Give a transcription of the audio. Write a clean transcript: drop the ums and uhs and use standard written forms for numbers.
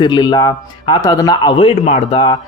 ಇರಲಿಲ್ಲ. ಆತ ಅದನ್ನು ಅವಾಯ್ಡ್ ಮಾಡ್ದ.